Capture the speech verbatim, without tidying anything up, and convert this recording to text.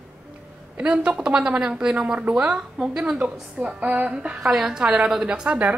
Ini untuk teman-teman yang pilih nomor dua, mungkin untuk uh, entah kalian sadar atau tidak sadar.